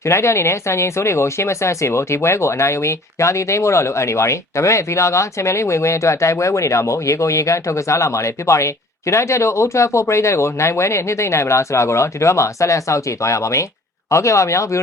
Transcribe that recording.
United အနေနဲ့စံချိန်ဆိုးတွေကိုရှင်းမဆက်စေဖို့ဒီပွဲကိုအနိုင်ယူပြီးရာသီသိမ်းဖို့တော့လိုအပ်နေပါတယ်။ဒါပေမဲ့ Villa ကချန်ပီယံလိဂ်ဝင်ခွင့်အတွက်တိုက်ပွဲဝင်နေတာမို့ရေကုန်ရေခန်းထုတ်ကစားလာမှာလည်းဖြစ်ပါတယ်။ United တို့ Old Trafford ပရိသတ်ကိုနိုင်ပွဲနဲ့နှစ်သိမ့်နိုင်မလားဆိုတာကိုတော့ဒီတော့မှဆက်လက်စောင့်ကြည့်သွားရပါမယ်။ဟုတ်ကဲ့ပါဗျာ။